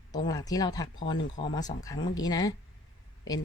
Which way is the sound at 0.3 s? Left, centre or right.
Centre.